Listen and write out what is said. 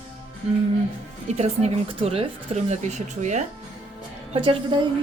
I teraz nie wiem, który, w którym lepiej się czuję. Chociaż wydaje mi